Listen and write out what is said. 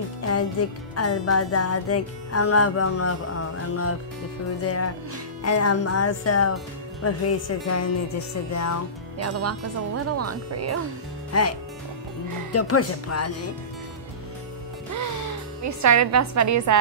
I love the food there. And I'm also with research, I need to sit down. Yeah, the walk was a little long for you. Hey, don't push it, Bonnie. We started Best Buddies.